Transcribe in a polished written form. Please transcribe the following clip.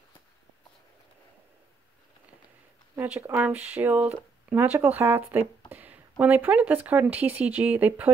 Magic Arm Shield, Magical Hats. When they printed this card in TCG, they put